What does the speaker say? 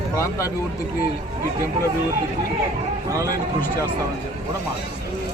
ప్రాంత అభివృద్ధికి, ఈ టెంపుల్ అభివృద్ధికి మనలేని కృషి చేస్తామని చెప్పి కూడా మాట్లాడుతాం.